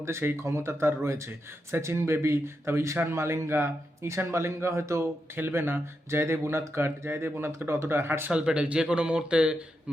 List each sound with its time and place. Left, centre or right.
0.0 s speech: right
8.3 s speech: centre